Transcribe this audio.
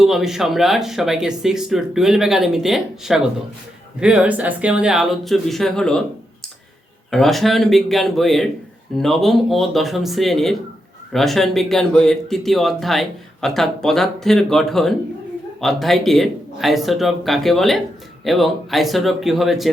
আমি সম্রাট, সবাইকে 6 to 12 একাডেমিতে স্বাগত। ভিউয়ার্স, আজকে আমাদের আলোচ্য বিষয় হলো রসায়ন বিজ্ঞান বইয়ের নবম ও দশম শ্রেণীর রসায়ন বিজ্ঞান বইয়ের তৃতীয় অধ্যায় অর্থাৎ পদার্থের গঠন অধ্যায়টির আইসোটোপ কাকে বলে এবং আইসোটোপ কীভাবে।